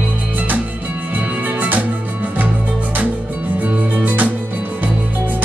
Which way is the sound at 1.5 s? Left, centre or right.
Right.